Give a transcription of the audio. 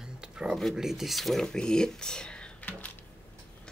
And probably this will be it.